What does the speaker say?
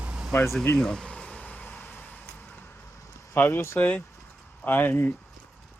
Майже вільно. How you say? I'm